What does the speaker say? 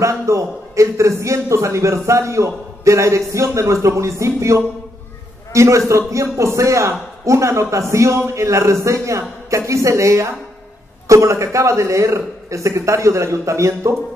El 300 aniversario de la erección de nuestro municipio y nuestro tiempo sea una anotación en la reseña que aquí se lea, como la que acaba de leer el secretario del ayuntamiento.